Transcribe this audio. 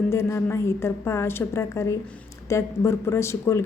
देणार नाही. तर पहा, अशा प्रकारे त्यात भरपूर अशी कोलगेट.